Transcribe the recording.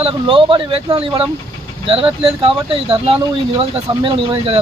వాళ్ళకు లోబడి వేతనాలు ఇవ్వడం జరగట్లేదు కాబట్టి ఈ ధర్నాను, ఈ నిరోధక సమ్మెను నిర్వహించడం.